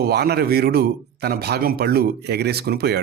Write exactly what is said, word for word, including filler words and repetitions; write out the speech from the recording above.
వానర వీరుడు తన భాగం పళ్ళు ఎగరేసుకుని పోయాడు.